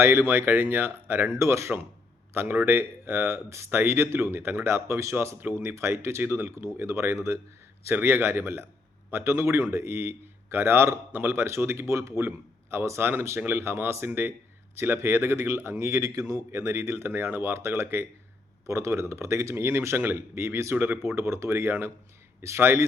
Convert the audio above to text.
ഇസ്രായേലുമായി കഴിഞ്ഞ 2 വർഷം തങ്ങളുടെ സ്ഥൈര്യത്തിലൂന്നി, തങ്ങളുടെ ആത്മവിശ്വാസത്തിലൂന്നി ഫൈറ്റ് ചെയ്തു നിൽക്കുന്നു എന്ന് പറയുന്നത് ചെറിയ കാര്യമല്ല. മറ്റൊന്നുകൂടിയുണ്ട്. ഈ കരാർ നമ്മൾ പരിശോധിക്കുമ്പോൾ പോലും അവസാന നിമിഷങ്ങളിൽ ഹമാസിന്റെ ചില ഭേദഗതികൾ അംഗീകരിക്കുന്നു എന്ന രീതിയിൽ തന്നെയാണ് വാർത്തകളൊക്കെ പുറത്തു വരുന്നത്. പ്രത്യേകിച്ചും ഈ നിമിഷങ്ങളിൽ BBCയുടെ റിപ്പോർട്ട് പുറത്തു വരികയാണ്. ഇസ്രായേലി